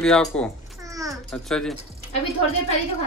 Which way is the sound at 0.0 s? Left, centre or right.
Centre.